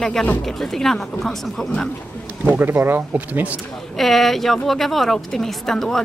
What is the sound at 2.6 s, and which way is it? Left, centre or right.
Speech, right.